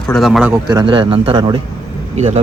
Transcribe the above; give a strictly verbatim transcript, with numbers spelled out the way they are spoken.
Road ಎಲ್ಲ ಮಾಡೋಕೆ ಹೋಗ್ತೀರಾ ಅಂದರೆ ನಂತರ ನೋಡಿ ಇದೆಲ್ಲ.